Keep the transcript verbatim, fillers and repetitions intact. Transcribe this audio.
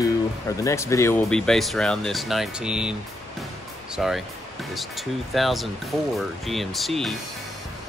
Or the next video will be based around this nineteen, sorry, this two thousand four G M C.